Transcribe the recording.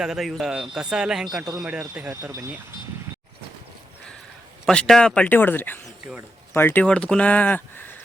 ಜಾಗದ ಯೂಸ್ ಕಸ ಎಲ್ಲ ಹೆಂಗೆ ಕಂಟ್ರೋಲ್ ಮಾಡ್ಯಾರ ಅಂತ ಹೇಳ್ತಾರೆ ಬನ್ನಿ. ಫಸ್ಟ ಪಲ್ಟಿ ಹೊಡೆದ್ರಿ. ಪಲ್ಟಿ ಹೊಡೆದ್ಕುನ.